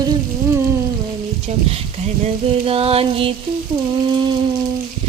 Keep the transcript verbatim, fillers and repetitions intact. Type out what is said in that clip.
உருவும் அனிச்சம் கனவுதான் இதுவும்.